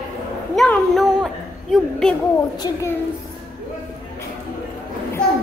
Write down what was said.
No, I'm not. You big old chickens.